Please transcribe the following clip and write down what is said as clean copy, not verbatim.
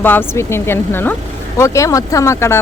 బాబు sweet నేను తింటున్నాను. Okay, మొత్తం అక్కడ.